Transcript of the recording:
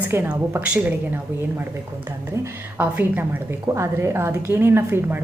ನಾವು ಪಕ್ಷಿಗಳಿಗೆ ನಾವು ಏನು ಮಾಡಬೇಕು ಅಂತಂದರೆ ಫೀಡ್ನ ಮಾಡಬೇಕು. ಆದರೆ ಅದಕ್ಕೆ ಏನೇನು ಫೀಡ್.